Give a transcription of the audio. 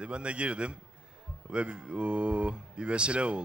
Ben de girdim ve bir vesile oldu.